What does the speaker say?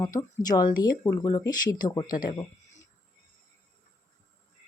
মতো জল দিয়ে কুলগুলোকে সিদ্ধ করতে দেব।